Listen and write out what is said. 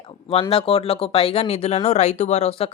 100 కోట్లకు పైగా నిధులను రైతు భరోసా.